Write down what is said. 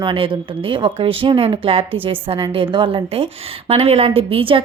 అనేది ఉంటుంది. ఒక విషయం నేను క్లారిటీ చేస్తానండి. ఎందువల్లంటే మనం ఇలాంటి బీజ